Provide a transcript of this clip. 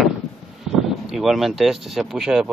Igualmente este se apucha.